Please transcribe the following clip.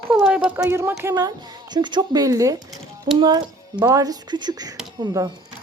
Kolay bak ayırmak hemen. Çünkü çok belli. Bunlar bariz küçük bundan.